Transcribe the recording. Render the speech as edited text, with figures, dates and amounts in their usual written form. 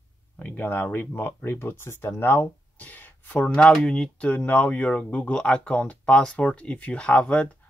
We're gonna reboot system now. For now, you need to know your Google account password if you have it.